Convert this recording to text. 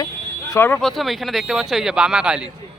সর্বপ্রথম এখানে দেখতে পাচ্ছ এই যে বামাকালী।